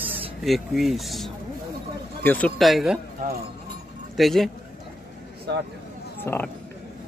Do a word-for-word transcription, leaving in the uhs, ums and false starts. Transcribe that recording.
एकवीस. हे सुट्टा आहे का? त्याचे? साठ. साठ.